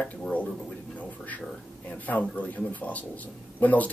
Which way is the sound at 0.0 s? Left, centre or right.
Centre.